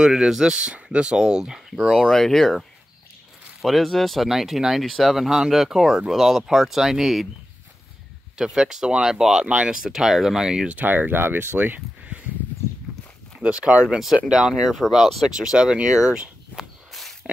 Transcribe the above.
It is this old girl right here. What is this? A 1997 Honda Accord with all the parts I need to fix the one I bought, minus the tires. I'm not going to use tires, obviously. This car's been sitting down here for about 6 or 7 years.